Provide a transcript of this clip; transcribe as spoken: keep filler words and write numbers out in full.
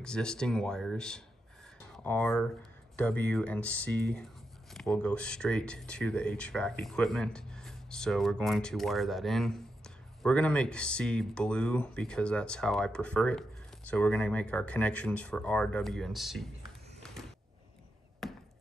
Existing wires, R, W, and C will go straight to the H V A C equipment. So we're going to wire that in. We're gonna make C blue because that's how I prefer it. So we're gonna make our connections for R, W, and C.